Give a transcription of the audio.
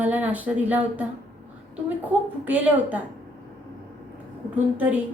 मला नाश्ता दिला होता. तुम्ही खूप भुकेले होता. कुठून तरी.